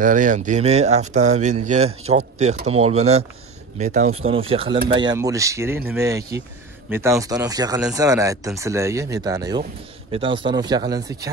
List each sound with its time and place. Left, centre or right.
0.0 s speech: right